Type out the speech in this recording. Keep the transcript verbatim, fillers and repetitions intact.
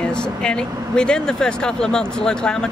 And it, within the first couple of months, the local amateur